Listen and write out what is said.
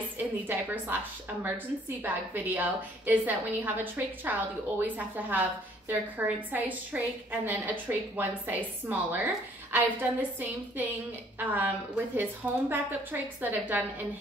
In the diaper slash emergency bag video is that when you have a trach child, you always have to have their current size trach and then a trach one size smaller. I've done the same thing with his home backup trachs that I've done in